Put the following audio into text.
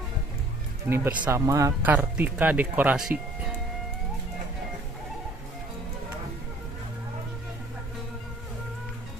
Ini bersama Kartika Dekorasi.